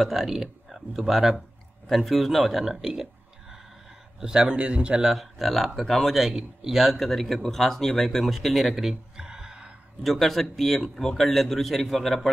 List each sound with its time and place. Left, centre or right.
0.0 s a man's voice: centre; by 5.0 s right
5.0 s a man's voice: centre
10.0 s a man's voice: centre